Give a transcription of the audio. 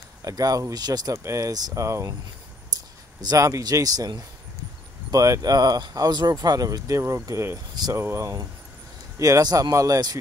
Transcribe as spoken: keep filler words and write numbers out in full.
A guy who was dressed up as um, Zombie Jason. But uh, I was real proud of it. Did real good. So, um, yeah, that's how my last few